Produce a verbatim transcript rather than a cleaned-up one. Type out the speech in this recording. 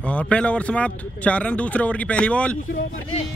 और पहला ओवर समाप्त, चार रन। दूसरे ओवर की पहली बॉल।